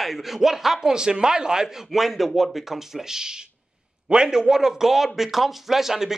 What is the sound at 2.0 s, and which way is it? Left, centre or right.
A man's voice, centre.